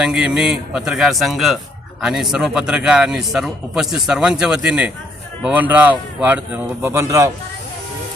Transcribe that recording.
मी पत्रकार संघ आणि सर्व पत्रकार आणि सर्व उपस्थित सर्वांच्या वतीने बबनराव.